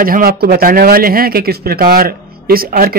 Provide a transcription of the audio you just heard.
आज हम आपको बताने वाले हैं कि किस प्रकार इस अर्क।